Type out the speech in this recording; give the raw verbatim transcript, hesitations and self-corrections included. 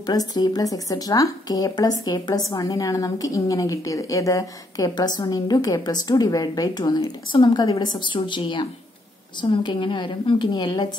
Plus three plus etcetera k plus k plus വണ്ണിനാണ് നമുക്ക് ഇങ്ങനെ കിട്ടിയത്. ഏത്? K plus one into k plus two divide by two എന്ന് കിട്ടി. സോ നമുക്കതിവിടെ സബ്സ്റ്റിറ്റ്യൂട്ട് ചെയ്യാം. സോ നമുക്ക് എങ്ങനെ വരും? നമുക്കിനി എൽ എച്ച്.